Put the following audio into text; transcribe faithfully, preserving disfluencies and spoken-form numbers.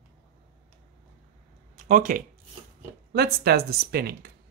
Okay, let's test the spinning.